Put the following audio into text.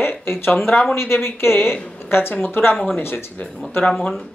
এই চন্দ্রামণি দেবীকে কাছে মথুরামোহন এসেছিলেন। মথুরামোহন